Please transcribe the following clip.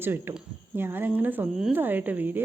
വിട്ടു. ഞാനങ്ങനെ സ്വന്തമായിട്ട് വീഡിയോ.